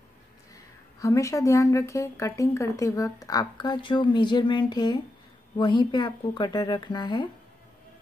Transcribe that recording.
हमेशा ध्यान रखें कटिंग करते वक्त आपका जो मेजरमेंट है वहीं पे आपको कटर रखना है।